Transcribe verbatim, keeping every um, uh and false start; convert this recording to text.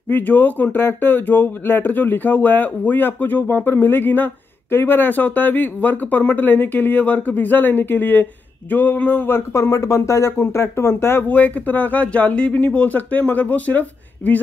भी जो कॉन्ट्रैक्ट जो लेटर जो लिखा हुआ है वही आपको जो वहाँ पर मिलेगी ना। कई बार ऐसा होता है भी वर्क परमिट लेने के लिए, वर्क वीज़ा लेने के लिए जो वर्क परमिट बनता है या कॉन्ट्रैक्ट बनता है वो एक तरह का जाली भी नहीं बोल सकते, मगर वो सिर्फ वीज़ा।